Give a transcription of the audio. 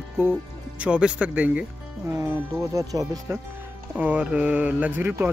को 24 तक देंगे, 2024 तक। और लग्जरी।